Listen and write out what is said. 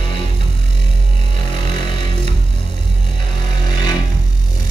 (no speech)